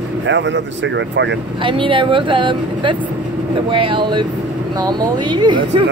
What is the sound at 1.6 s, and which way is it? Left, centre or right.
Speech, right.